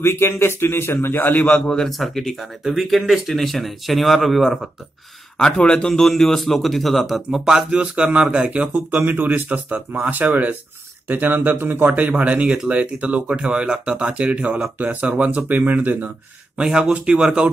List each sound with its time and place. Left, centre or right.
0.0 s speech: left
1.4 s a man's voice: centre
5.4 s a man's voice: centre
9.0 s speech: right
16.5 s speech: centre